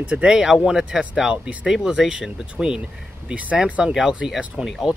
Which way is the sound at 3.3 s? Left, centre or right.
Right.